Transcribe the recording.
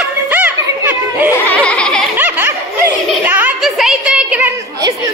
हाँ तो सही तो है किरण। इस।